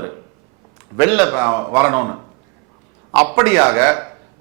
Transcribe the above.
வெளில வரணும்னு. அப்படியாக.